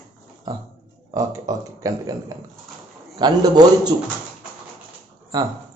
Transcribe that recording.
ആ, okay okay, കണ്ട് കണ്ട് കണ്ട് കണ്ട് ബോധിച്ചു. ആ.